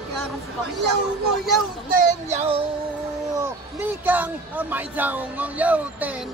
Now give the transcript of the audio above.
有我有电油，你讲买酒我有电。